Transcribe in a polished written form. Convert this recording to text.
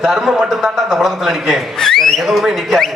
தர்மம் மட்டும்தான் அந்த உலகத்துல நிக்க, வேற எதுவுமே நிக்காது.